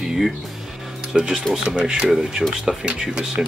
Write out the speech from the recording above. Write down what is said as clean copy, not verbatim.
So just also make sure that your stuffing tube assembly